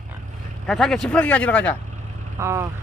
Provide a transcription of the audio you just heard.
자, 자기야 지푸라기 가지러 가자. 아.